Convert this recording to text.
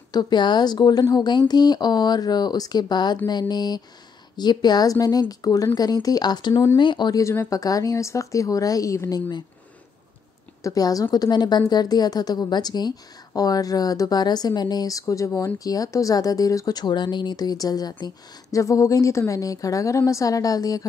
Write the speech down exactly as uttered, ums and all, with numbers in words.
तो प्याज गोल्डन हो गई थी और उसके बाद मैंने ये प्याज मैंने गोल्डन करी थी आफ्टरनून में, और ये जो मैं पका रही हूँ इस वक्त ये हो रहा है इवनिंग में। तो प्याज़ों को तो मैंने बंद कर दिया था तो वो बच गई, और दोबारा से मैंने इसको जब ऑन किया तो ज़्यादा देर उसको छोड़ा नहीं, नहीं तो ये जल जाती। जब वो हो गई थी तो मैंने खड़ा गरम मसाला डाल दिया।